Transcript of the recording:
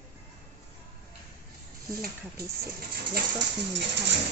นี่แหละค่ะพิเศษแล้วก็มีค่ะ